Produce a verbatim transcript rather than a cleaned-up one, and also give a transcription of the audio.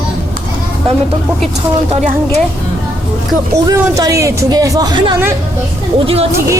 그다음에 떡볶이 천 원짜리 한 개, 그 오백 원짜리 두 개에서 하나는 오징어 튀김.